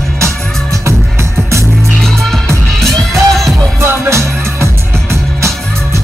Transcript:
Mame.